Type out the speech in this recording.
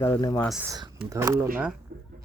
কারণে মাছ ধরলো না।